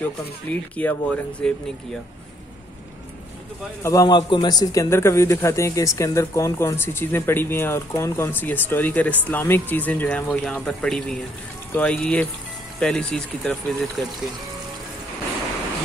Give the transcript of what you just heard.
जो कंप्लीट किया वो औरंगज़ेब ने किया। अब हम आपको मस्जिद के अंदर का व्यू दिखाते हैं कि इसके अंदर कौन कौन सी चीज़ें पड़ी हुई हैं और कौन कौन सी हिस्टोरिकल इस्लामिक चीज़ें जो हैं वो यहाँ पर पड़ी हुई हैं। तो आइए पहली चीज़ की तरफ विज़िट करते हैं।